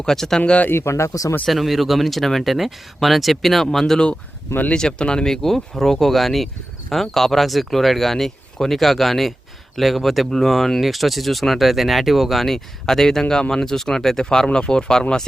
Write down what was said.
ఖచ్చితంగా ఈ పండాకు సమస్యను మీరు గమనించిన వెంటనే మనం చెప్పిన మందులు మళ్ళీ చెప్తున్నాను మీకు, రోకో కానీ, కాపరాక్సి క్లోరైడ్ కానీ, కొనికా కానీ, లేకపోతే నెక్స్ట్ వచ్చి చూసుకున్నట్లయితే నాటివో కానీ, అదేవిధంగా మనం చూసుకున్నట్లయితే ఫార్ములా 4, ఫార్ములా